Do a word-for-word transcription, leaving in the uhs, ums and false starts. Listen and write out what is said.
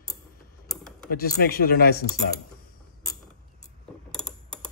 But just make sure they're nice and snug.